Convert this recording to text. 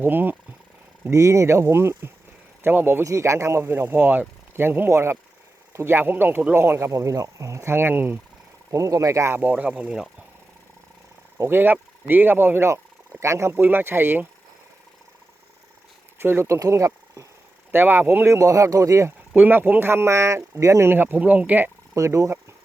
ผม ดีนี่เดี๋ยวผม จะมาบอกวิธีการทำครับพี่น้องพออย่างผมบอกนะครับ ทุกอย่างผมต้องทดลองครับผมพี่น้องถ้างั้น ผมก็ไม่กล้าบอกนะครับผมพี่น้อง โอเคครับ ดีครับผมพี่น้องการทำปุ๋ยหมักใช้เอง ช่วยลดต้นทุนครับ แต่ว่าผมลืมบอกครับโทษทีปุ๋ยหมักผมทำมาเดือนหนึ่งนะครับ ผมลองแกะเปิดดูครับ